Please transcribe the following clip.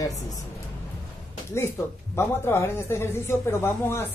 Ejercicio. Listo, vamos a trabajar en este ejercicio, pero vamos a